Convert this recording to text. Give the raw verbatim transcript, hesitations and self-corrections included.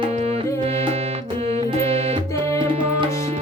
রে তীরেতে বসি।